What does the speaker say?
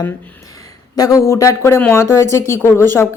দেখো হুটহাট করে মত হয়েছে, কি করব, সব।